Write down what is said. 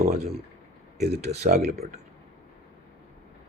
సమాజం ఎదుట సాగిలపడ్డారు.